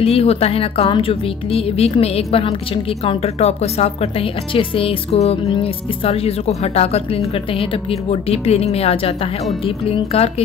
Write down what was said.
होता है ना काम जो वीक में एक बार हम किचन की काउंटर टॉप को साफ़ करते हैं, अच्छे से इसको इसकी सारी चीज़ों को हटाकर क्लीन करते हैं, तो फिर वो डीप क्लीनिंग में आ जाता है। और डीप क्लीनिंग करके।